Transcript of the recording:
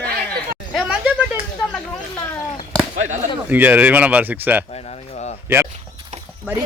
மஞ்சள் பட்டு இருந்தா அந்த கிரவுண்ட்ல. இங்கே ரிவன பார் சிக்ஸா.